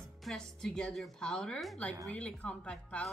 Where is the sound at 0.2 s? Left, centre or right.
Centre.